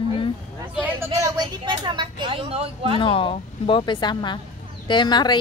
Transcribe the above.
Yo siento que la Wendy pesa más que yo. No, igual. No, vos pesás más. Te ves más.